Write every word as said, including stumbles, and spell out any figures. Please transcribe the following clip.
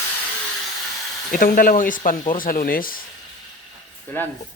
Itong dalawang span four sa Lunes. Ito lang.